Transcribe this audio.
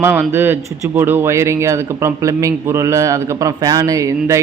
வந்து சுவிட்ச் board, wiring, அதுக்கப்புறம் ப்ளம்பிங் பொருள், அதுக்கப்புறம் ஃபேனு, இந்த.